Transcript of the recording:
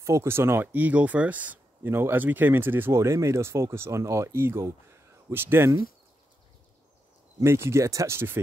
Focus on our ego first. You know, as we came into this world, they made us focus on our ego, which then make you get attached to things.